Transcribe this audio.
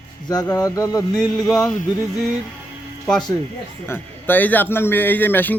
জায়গাটা হলো নীলগঞ্জ ব্রিজের পাশে। হ্যাঁ, তা এই যে আপনার এই যে মেশিন।